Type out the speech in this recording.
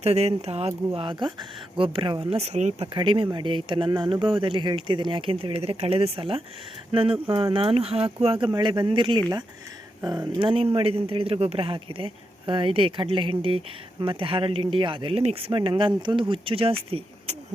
ಅಂತ ಆಗುವಾಗ ಗೊಬ್ಬರವನ್ನು ಸ್ವಲ್ಪ ಕಡಿಮೆ ಮಾಡಿ, ಆಯಿತಾ? ನನ್ನ ಅನುಭವದಲ್ಲಿ ಹೇಳ್ತಿದ್ದೇನೆ. ಯಾಕೆಂತ ಹೇಳಿದರೆ ಕಳೆದ ಸಲ ನಾನು ಹಾಕುವಾಗ ಮಳೆ ಬಂದಿರಲಿಲ್ಲ. ನಾನೇನು ಮಾಡಿದೆ ಅಂತ ಹೇಳಿದರೆ ಗೊಬ್ಬರ ಹಾಕಿದೆ. ಇದೇ ಕಡಲೆ ಹಿಂಡಿ ಮತ್ತು ಹರಳು ಹಿಂಡಿ ಅದೆಲ್ಲ ಮಿಕ್ಸ್ ಮಾಡಿ. ನಂಗೆ ಅಂತೊಂದು ಹುಚ್ಚು ಜಾಸ್ತಿ.